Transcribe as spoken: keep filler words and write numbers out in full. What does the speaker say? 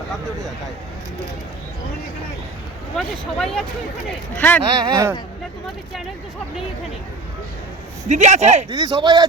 তোমাদের সবাই আছো এখানে? হ্যাঁ। হ্যাঁ। না, তোমাদের চ্যানেল তো সব নেই এখানে। দিদি আছে। দিদি সবাই।